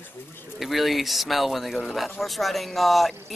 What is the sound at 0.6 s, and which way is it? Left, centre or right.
Speech, centre.